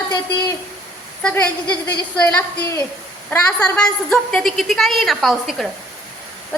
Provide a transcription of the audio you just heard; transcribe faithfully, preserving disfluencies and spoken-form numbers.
ती सगळ्यांची ज्याची त्याची सोय लागते. रासार माणसं झोपते ती. किती काय येईना पाऊस तिकडं.